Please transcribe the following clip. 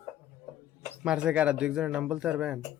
মারছে কারা? দু একজনের নাম বলতে পারবেন?